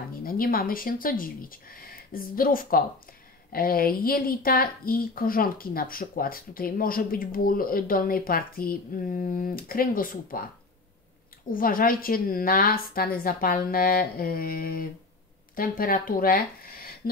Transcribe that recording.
No nie mamy się co dziwić. Zdrówko. Jelita i korzonki na przykład. Tutaj może być ból dolnej partii kręgosłupa. Uważajcie na stany zapalne, temperaturę.